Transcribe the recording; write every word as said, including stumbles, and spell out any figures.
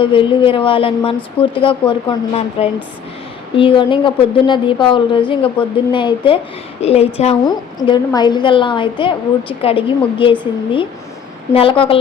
వెళ్ళు విరవాలని మనస్ఫూర్తిగా కోరుకుంటున్నాను ఫ్రెండ్స్. ఇదిగోండి, ఇంకా పొద్దున్న దీపావళి రోజు ఇంకా పొద్దున్నే అయితే లేచాము. ఇదిగోండి, మైలుగల్లం అయితే ఊడ్చి కడిగి ముగ్గేసింది. నెలకొక.